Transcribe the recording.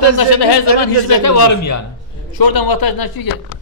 Vatandaşa da her zaman hizmete varım yani. Şuradan vatandaş diyor ki.